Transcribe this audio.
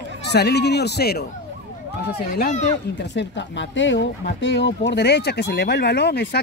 Sarelly Junior 0. Pasa hacia adelante, intercepta Mateo. Mateo por derecha, que se le va el balón.